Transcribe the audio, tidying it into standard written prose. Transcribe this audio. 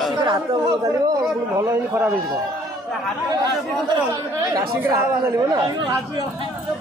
ହାତ ଚାଲିବ, ଭଲ ହେଇନି, ଖରାପ ହେଇଯିବ। ଚାଷୀଙ୍କର ହାତ ଚାଲିବ ନା।